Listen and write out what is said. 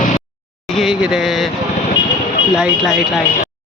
ಹೇಗಿದೆ? Light, light, light.